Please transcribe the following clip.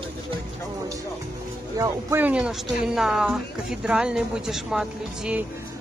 Ось. Я упэўнена, што і на Кафедральнай будзе шмат людзей.